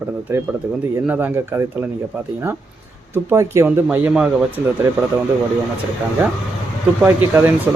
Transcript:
இந்த திரைப்படத்துக்கு வந்து என்னதாங்க கதைத்தளம் நீங்கள் பார்த்தீங்கன்னா, துப்பாக்கியை வந்து மையமாக வச்சு இந்த திரைப்படத்தை வந்து வடிவமைச்சிருக்காங்க. துப்பாக்கி கதைன்னு சொல்ல.